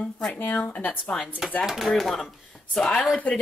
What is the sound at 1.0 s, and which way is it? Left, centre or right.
Speech, centre.